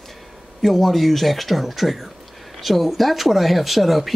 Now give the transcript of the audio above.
You'll want to use external trigger. So that's what I have set up here.